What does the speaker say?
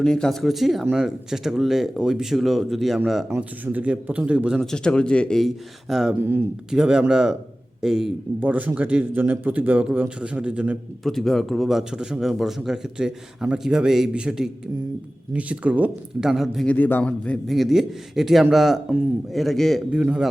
নিয়ে কাজ করেছি। আমরা চেষ্টা করলে ওই বিষয়গুলো যদি আমরা আমাদের ছোটো প্রথম থেকে বোঝানোর চেষ্টা করি যে এই কীভাবে আমরা এই বড় সংখ্যাটির জন্য প্রতীক ব্যবহার করবো এবং ছোটো সংখ্যাটির জন্য প্রতীক ব্যবহার করবো, বা ছোটো সংখ্যা এবং বড় সংখ্যার ক্ষেত্রে আমরা কীভাবে এই বিষয়টি নিশ্চিত করব ডান হাত ভেঙে দিয়ে বাম হাত ভেঙে দিয়ে, এটি আমরা এর আগে বিভিন্নভাবে।